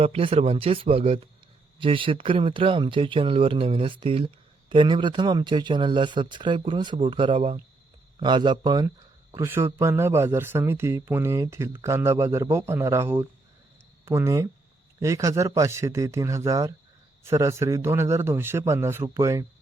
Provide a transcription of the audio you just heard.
आपले सर्वांचे स्वागत. जे शेतकरी मित्र आमच्या चॅनलवर नवीन असतील, त्यांनी प्रथम आमच्या चॅनलला सबस्क्राईब करून सपोर्ट करावा. आज आपण कृषी उत्पन्न बाजार समिती, पुणे येथील कांदा बाजारभाव पाहणार आहोत. पुणे 1500 ते 3000, सरासरी 2250 रुपये.